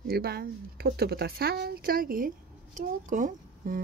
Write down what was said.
일반 포트보다 살짝이 조금.